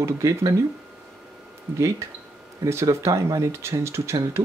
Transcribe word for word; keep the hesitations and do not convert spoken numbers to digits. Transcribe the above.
Go to gate menu, gate, and instead of time I need to change to channel two.